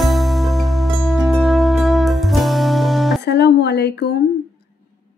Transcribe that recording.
আসসালামু আলাইকুম।